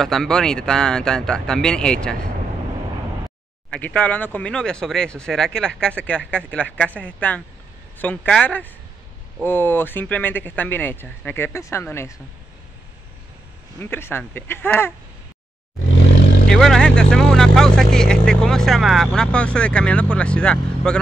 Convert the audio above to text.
Están bonitas, están bien hechas. Aquí estaba hablando con mi novia sobre eso. ¿Será que las casas son caras o simplemente que están bien hechas? Me quedé pensando en eso. Interesante. Y bueno, gente, hacemos una pausa aquí, ¿cómo se llama? Una pausa de caminando por la ciudad, porque